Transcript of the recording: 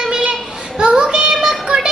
മിലെ ബഹുകേമക്കൊടി.